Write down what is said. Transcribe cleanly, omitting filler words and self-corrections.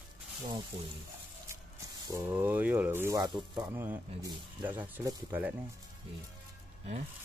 Apa iki? Oh iya lho, kuwi watu tok no. Iki. Ndak usah selip dibalekne. Iki. Eh?